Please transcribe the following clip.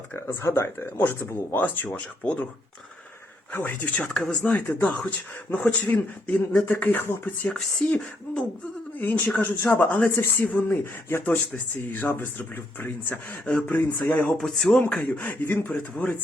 Згадайте, може, це було у вас чи у ваших подруг. Ой, дівчатка, ви знаєте, да, хоч він і не такий хлопець, як всі, ну, інші кажуть жаба, але це всі вони. Я точно з цієї жаби зроблю принца, я його поцьомкаю, і він перетвориться.